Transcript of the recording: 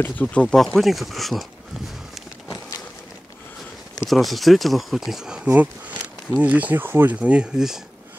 Тут толпа охотников пришла. Вот раз я встретил охотника, но они здесь не ходят. Они здесь.